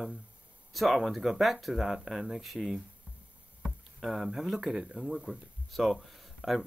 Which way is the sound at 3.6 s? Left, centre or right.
Centre.